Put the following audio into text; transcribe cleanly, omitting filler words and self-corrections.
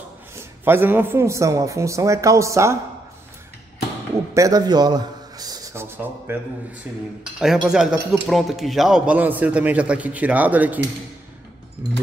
Faz a mesma função. A função é calçar o pé da viola. Calçar o pé do cilindro. Aí, rapaziada, tá tudo pronto aqui já. O balanceiro também já tá aqui tirado, olha aqui.